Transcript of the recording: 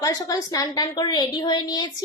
সকাল সকাল স্নান টান করে রেডি হয়ে নিয়েছি।